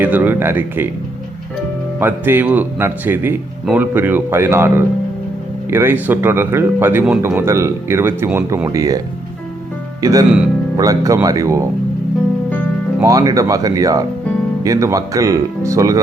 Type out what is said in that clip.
பேதுருவின் அறிக்கை. மத்தேயு நற்செய்தி நூல் பிரிவு 16, இறை சொற்றொடர்கள் 13 முதல் 23 முடிய. இதன் விளக்கம் அறிவோம். மானிட மகன் யார் என்று மக்கள் சொல்கிறார்.